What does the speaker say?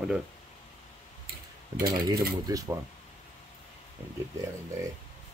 And then I hit them with this one and get down in there.